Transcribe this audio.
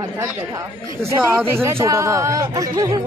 गधा। इसका आधे से भी छोटा था।